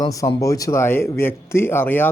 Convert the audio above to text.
സംഭവിച്ചതായി വ്യക്തി.